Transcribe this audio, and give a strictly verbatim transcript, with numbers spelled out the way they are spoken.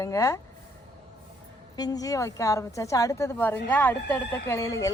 பிஞ்சு வைக்க ஆரம்பிச்சாச்சு. அடுத்தது பாருங்க, அடுத்தடுத்த கிளையில.